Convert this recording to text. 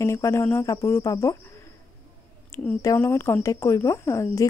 এনেকুৱা ধৰণৰ কাপোৰো পাব। তেওঁৰ লগত কণ্টেক্ট কৰিব। যি।